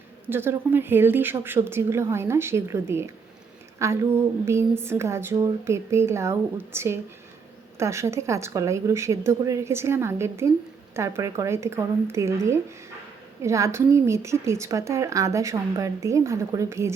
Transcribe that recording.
যত রকমের হেলদি সব সবজিগুলো হয় না সেগুলো দিয়ে। আলু, বিনস, গাজর, পেঁপে, লাউ, উচ্ছে, তার সাথে কাঁচকলা, এগুলো সেদ্ধ করে রেখেছিলাম আগের দিন। তারপরে কড়াইতে গরম তেল দিয়ে রাঁধুনি, মেথি, তেজপাতা আর আদা সম্বার দিয়ে ভালো করে ভেজে।